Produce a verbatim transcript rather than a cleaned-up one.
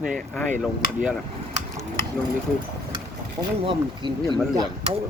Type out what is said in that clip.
นี่ให้ลงพอดีน่ะ ลงยูทูบ เพราะมันว่ามันกิน เนี่ยมันเหลือง เขา